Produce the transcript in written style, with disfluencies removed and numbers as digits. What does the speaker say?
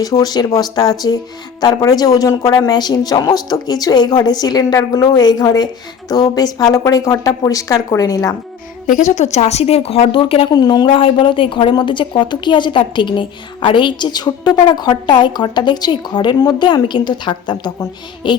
সর্ষের বস্তা আছে, তারপরে যে ওজন করা মেশিন, সমস্ত কিছু এই ঘরে, সিলিন্ডারগুলোও এই ঘরে। তো বেশ ভালো করে এই ঘরটা পরিষ্কার করে নিলাম। দেখেছো তো চাষিদের ঘর দোর কিরকম নোংরা হয় বলো তো? এই ঘরের মধ্যে যে কত কি আছে তার ঠিক নেই। আর এই যে ছোট্ট পাড়া ঘরটা, এই ঘরটা দেখছো, এই ঘরের মধ্যে আমি কিন্তু থাকতাম তখন। এই।